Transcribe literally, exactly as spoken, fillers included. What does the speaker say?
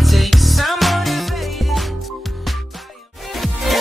Takes. I'm motivated.